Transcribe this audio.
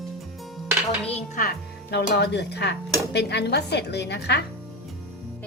เท่านี้เองค่ะ เรารอเดือดค่ะ เป็นอันว่าเสร็จเลยนะคะ